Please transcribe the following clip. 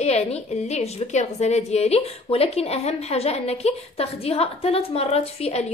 يعني اللي عجبك يا الغزالة ديالي. ولكن اهم حاجة انك تاخديها 3 مرات في اليوم.